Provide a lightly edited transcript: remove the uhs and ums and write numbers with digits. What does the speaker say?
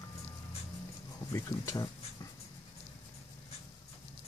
I'll be content.